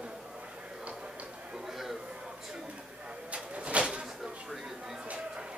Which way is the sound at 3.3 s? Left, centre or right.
Right.